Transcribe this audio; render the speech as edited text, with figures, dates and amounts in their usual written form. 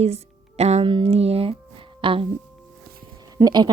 নিয়ে।